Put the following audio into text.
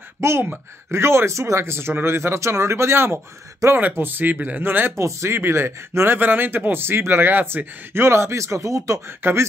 Boom! Rigore subito, anche se c'è un errore di Terracciano, lo ribadiamo. Però non è possibile, non è possibile, non è veramente possibile, ragazzi. Io lo capisco tutto, capisco.